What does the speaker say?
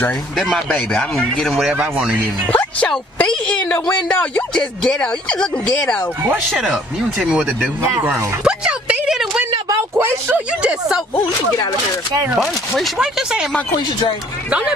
Dre, that's my baby. I'm gonna get him whatever I want to give him. Put your feet in the window. You just ghetto. You just looking ghetto. Boy, shut up. You don't tell me what to do. I'm grown. Put your feet in the window, Bonquisha. You just so... Ooh, you can get out of here. Bonquisha? Why you saying Bonquisha, Dre? Don't let